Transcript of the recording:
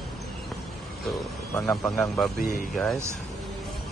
Tu panggang-panggang babi guys.